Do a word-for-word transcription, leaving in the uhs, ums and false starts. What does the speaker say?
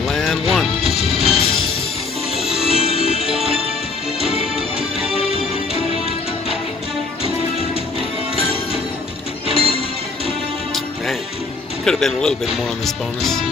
Land one. Man, could have been a little bit more on this bonus.